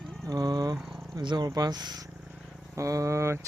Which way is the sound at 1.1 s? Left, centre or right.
Right.